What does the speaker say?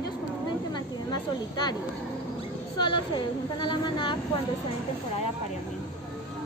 Ellos comúnmente mantienen más solitarios, solo se juntan a la manada cuando están en temporada de apareamiento.